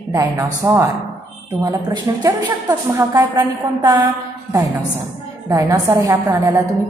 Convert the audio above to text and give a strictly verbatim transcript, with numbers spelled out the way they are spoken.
Dinosaur. तुम्हाला प्रश्न विचारू शकतात, महाकाय प्राणी कोणता? डायनॉसॉर. डायनॉसॉर ह्या प्राण्याला तुम्ही.